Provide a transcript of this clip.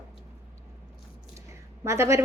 മതപരിവർത്തനം.